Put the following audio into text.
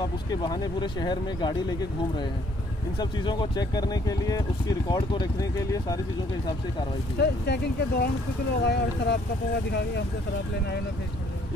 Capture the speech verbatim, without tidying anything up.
आप उसके बहाने पूरे शहर में गाड़ी लेके घूम रहे हैं। इन सब चीज़ों को चेक करने के लिए, उसकी रिकॉर्ड को रखने के लिए, सारी चीज़ों के हिसाब से कार्रवाई की। सर, चेकिंग के दौरान कुछ लोग आए और शराब का पौवा दिखा के हमको शराब लेना है ना, फेंक।